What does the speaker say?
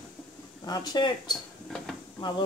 I checked my little